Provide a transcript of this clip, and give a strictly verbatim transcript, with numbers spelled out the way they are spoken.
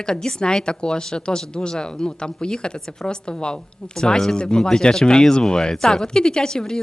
Дісней також, теж дуже, ну, там поїхати, це просто вау. Побачити, Це побачити. так. Дитячі мрії збуваються. Так, от такі дитячі мрії.